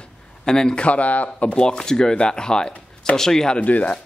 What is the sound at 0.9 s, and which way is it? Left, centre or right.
A man's voice, left.